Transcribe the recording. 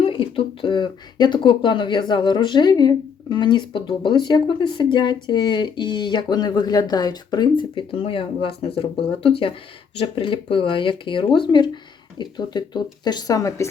І тут я такого плану в'язала рожеві, мені сподобалось, як вони сидять і як вони виглядають, в принципі, тому я, власне, зробила. Тут я вже приліпила, який розмір, і тут, і тут. Те ж саме після.